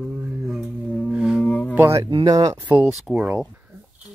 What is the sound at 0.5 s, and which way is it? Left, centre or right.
Singing bowl, centre.